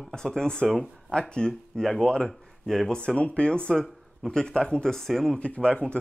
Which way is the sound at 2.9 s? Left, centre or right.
Left.